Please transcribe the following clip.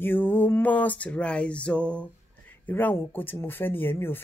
You must rise up. Irú àwọn okó tí mo fẹ́ nìyẹn, mi ò fẹ́.